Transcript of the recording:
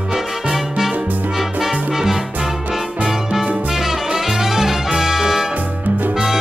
(no speech)